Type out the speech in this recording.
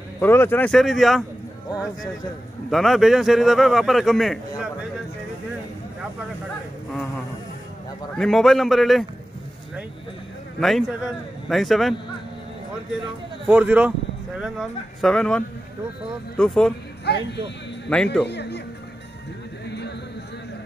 ಪರವಾಗಿಲ್ಲ, ಚೆನ್ನಾಗಿ ಸೇರಿದ್ಯಾ? ದನ ಬೇಜಾನ್ ಸೇರಿದಾವೆ, ವ್ಯಾಪಾರ ಕಮ್ಮಿ. ಹಾಂ ಹಾಂ ಹಾಂ. ನಿಮ್ಮ ಮೊಬೈಲ್ ನಂಬರ್ ಹೇಳಿ. 997407124 92.